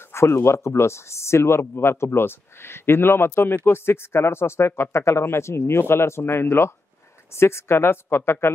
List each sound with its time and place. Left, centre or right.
0.1 s speech: left